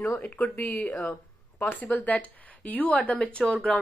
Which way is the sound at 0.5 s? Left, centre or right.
Left.